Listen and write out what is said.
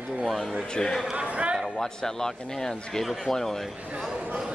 1, Richard. Gotta watch that locking hands. Gave a point away.